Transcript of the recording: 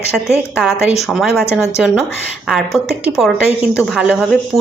একসাথে তাড়াতাড়ি সময় বাঁচানোর জন্য। আর প্রত্যেকটি পরোটাই কিন্তু ভালো হবে।